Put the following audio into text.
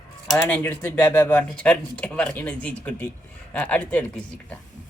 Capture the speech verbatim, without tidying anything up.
അതാണ് എന്റെ അടുത്ത് ബാ ബാ പറഞ്ഞിട്ട് ഛർദ്ദിക്കാൻ പറയുന്നത് ചീച്ചിക്കുട്ടി. ആ, അടുത്തെടുക്ക് ചീച്ചിക്കുട്ടാ.